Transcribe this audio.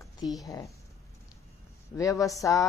है। व्यवसाय।